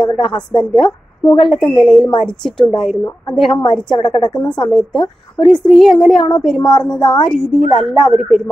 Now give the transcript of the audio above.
അവരുടെ ഹസ്ബൻഡ് മുകളിലത്തെ നിലയിൽ മരിച്ചിട്ടുണ്ടായിരുന്നു. അദ്ദേഹം മരിച്ചവിടെ കിടക്കുന്ന സമയത്ത് ഒരു സ്ത്രീ എങ്ങനെയാണോ പെരുമാറുന്നത് ആ രീതിയിലല്ല അവർ.